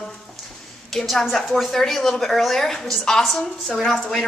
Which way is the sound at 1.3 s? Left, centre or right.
Centre.